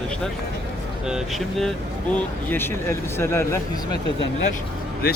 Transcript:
Arkadaşlar. Şimdi bu yeşil elbiselerle hizmet edenler.